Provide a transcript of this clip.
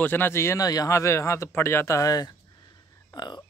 सोचना चाहिए ना, यहाँ से फट जाता है।